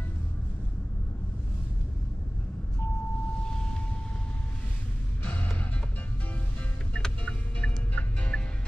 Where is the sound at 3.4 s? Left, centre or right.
Centre.